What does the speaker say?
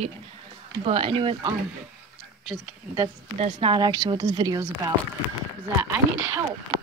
But anyways, just kidding. That's not actually what this video is about. Is that I need help.